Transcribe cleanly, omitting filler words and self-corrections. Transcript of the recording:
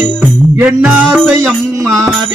என்னாசை அம்மாவே.